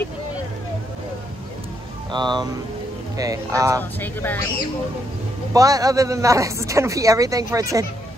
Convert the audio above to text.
Okay. Say goodbye. But other than that, this is gonna be everything for today.